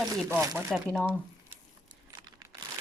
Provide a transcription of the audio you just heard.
บีบออกบ่จ้ะพี่น้อง